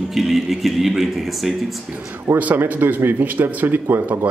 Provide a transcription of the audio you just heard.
Equilíbrio entre receita e despesa. O orçamento 2020 deve ser de quanto agora?